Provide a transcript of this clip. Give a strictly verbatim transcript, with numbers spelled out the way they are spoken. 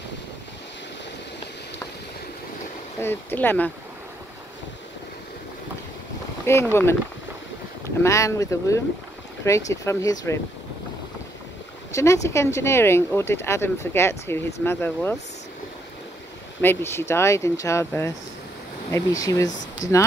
So, dilemma. Being woman, a man with a womb created from his rib. Genetic engineering, or did Adam forget who his mother was? Maybe she died in childbirth. Maybe she was denied.